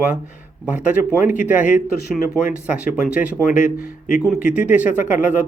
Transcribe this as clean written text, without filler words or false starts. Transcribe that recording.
भारताचे पॉईंट किती आहेत? तर 0.685 पॉईंट आहेत. एकूण किती देशाचा काढला जातो?